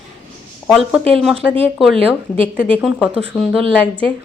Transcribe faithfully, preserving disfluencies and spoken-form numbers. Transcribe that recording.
অল্প তেল মশলা দিয়ে করলেও দেখতে দেখুন কত সুন্দর লাগছে।